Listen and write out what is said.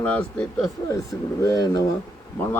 নাস্তি তস্মৈ শ্রী গুরুবে নমঃ।